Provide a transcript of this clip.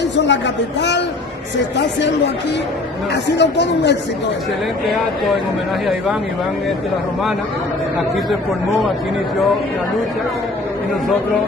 Hizo en la capital, se está haciendo aquí, ha sido todo un éxito. Excelente acto en homenaje a Iván. Iván es de la Romana, aquí se formó, aquí inició la lucha y nosotros.